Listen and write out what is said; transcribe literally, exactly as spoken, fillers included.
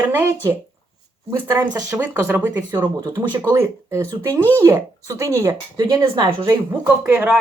Інтернеті ми стараємося швидко зробити всю роботу, тому що коли е, сутеніє, сутеніє, тоді не знаєш, вже і в буковки грають.